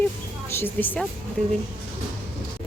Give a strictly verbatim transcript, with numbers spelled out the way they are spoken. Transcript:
шістдесят гривень.